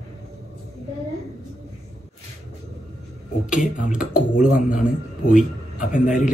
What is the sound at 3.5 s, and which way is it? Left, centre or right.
Speech, left.